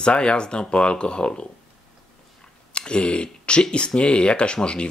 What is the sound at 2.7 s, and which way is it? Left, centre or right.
Speech, left.